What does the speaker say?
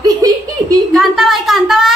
Kantabai, Kantabai.